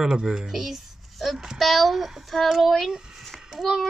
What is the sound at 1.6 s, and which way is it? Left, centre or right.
Speech, centre.